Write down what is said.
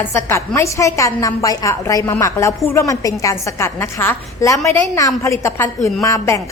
สกัดไม่ใช่การนำใบอะไรมาหมักแล้วพูดว่ามันเป็นการสกัดนะคะ และไม่ได้นำผลิตภัณฑ์อื่นมาแบ่ง